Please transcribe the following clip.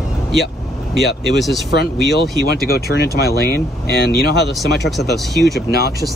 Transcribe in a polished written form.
Yep, it was his front wheel. He went to go turn into my lane, and you know how the semi-trucks have those huge, obnoxious